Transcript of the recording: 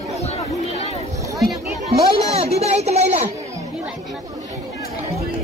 महिला, विवाहित महिला।